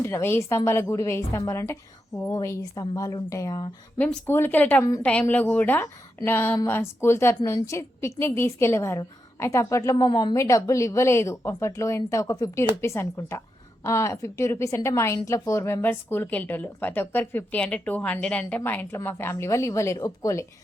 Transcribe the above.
1000 స్తంభాల గుడి, 1000 స్తంభాలు అంటే ఓ 1000 స్తంభాలు ఉంటాయా? మేము స్కూల్కి వెళ్ళే టైంలో కూడా మా స్కూల్ తరపు నుంచి పిక్నిక్ తీసుకెళ్ళేవారు. అయితే అప్పట్లో మా మమ్మీ డబ్బులు ఇవ్వలేదు. అప్పట్లో ఎంత, ఒక 50 రూపీస్ అనుకుంటా. 50 రూపీస్ అంటే మా ఇంట్లో 4 మెంబర్స్ స్కూల్కి వెళ్ళేటోళ్ళు. ప్రతి ఒక్కరికి 50 అంటే 200 అంటే మా ఇంట్లో మా ఫ్యామిలీ వాళ్ళు ఇవ్వలేరు, ఒప్పుకోలే.